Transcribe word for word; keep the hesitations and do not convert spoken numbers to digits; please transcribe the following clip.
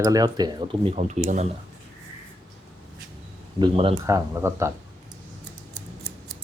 ก็แล้วแต่ก็ต้องมีความทุยทั้งนั้นนะ ดึงมาด้านข้างแล้วก็ตัด